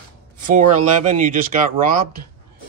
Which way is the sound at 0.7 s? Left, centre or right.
Right.